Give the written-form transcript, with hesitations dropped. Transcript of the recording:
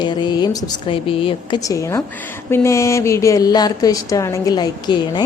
Share ചെയ്യുകയും subscribe ചെയ്യുകയും ഒക്കെ ചെയ്യണം. പിന്നെ വീഡിയോ എല്ലാവർക്കും ഇഷ്ടമാണെങ്കിൽ ലൈക്ക് ചെയ്യണേ.